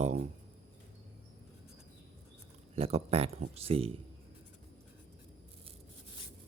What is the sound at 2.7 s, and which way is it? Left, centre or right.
Speech, right.